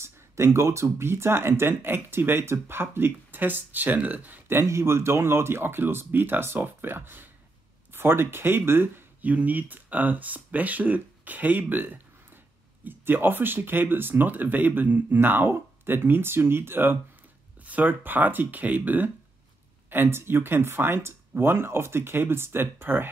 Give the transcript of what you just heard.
Then go to beta and then activate the public test channel. Then he will download the Oculus beta software. For the cable, you need a special cable. The official cable is not available now. That means you need a third-party cable, and you can find one of the cables that